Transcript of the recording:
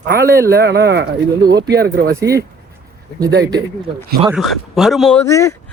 ஆளே இல்லை. ஆனால் இது வந்து ஓபியாக இருக்கிற வாசி இதாயிட்டு வரும்போது.